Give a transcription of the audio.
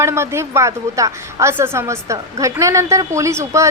मध्ये वाद होता असं समजतं. घटनेनंतर पोलीस उप